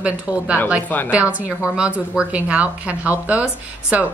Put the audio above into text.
Been told that like balancing your hormones with working out can help those. So.